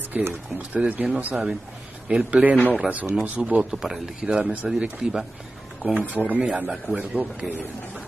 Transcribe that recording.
Que, como ustedes bien lo saben, el Pleno razonó su voto para elegir a la mesa directiva conforme al acuerdo que